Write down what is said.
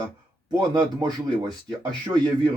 Понад можливості. А що є вірною?